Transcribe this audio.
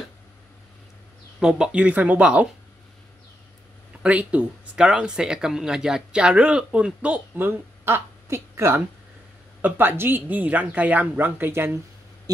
Mobile, Unifi Mobile. Oleh itu, sekarang saya akan mengajar cara untuk mengaktifkan 4G di rangkaian-rangkaian.